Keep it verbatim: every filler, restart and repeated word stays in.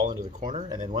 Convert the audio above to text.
Into the corner, and then